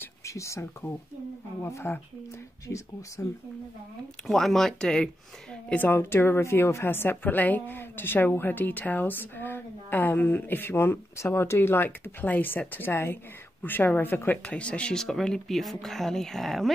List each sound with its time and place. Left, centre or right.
0.2 s speech: left
3.2 s speech: left
4.3 s speech: centre
5.9 s a woman's voice: left
14.4 s speech: centre